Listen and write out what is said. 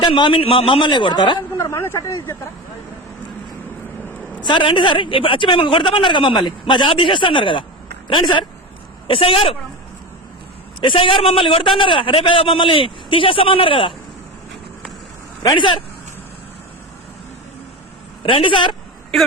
మమ్మల్ని కొడతారా? సార్ రండి సార్, ఇప్పుడు వచ్చి మేము కొడతామన్నారు కదా, మమ్మల్ని మా జాబ్ తీసేస్తున్నారు కదా, రండి సార్. ఎస్ఐ గారు మమ్మల్ని కొడతాన్నారు కదా, రేపు మమ్మల్ని తీసేస్తామన్నారు కదా, రండి సార్, రండి సార్. ఇక.